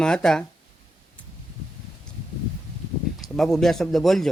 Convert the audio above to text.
હતા. બાપુ, બે શબ્દ બોલજો.